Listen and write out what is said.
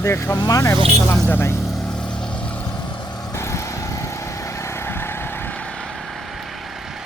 সম্মান এবং সালাম জানাই।